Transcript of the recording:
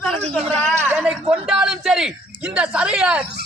என்னை கொண்டாலும் சரி, இந்த சரைய.